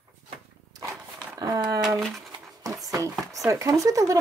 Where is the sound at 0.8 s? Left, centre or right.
Right.